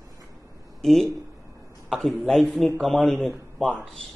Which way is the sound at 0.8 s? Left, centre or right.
Centre.